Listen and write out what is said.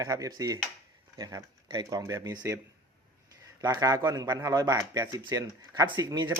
นะครับ FC เนี่ยครับไก่กล่องแบบมีเซฟ ราคาก็ 1,500 บาท 80 เซนคลาสสิกมีเฉพาะ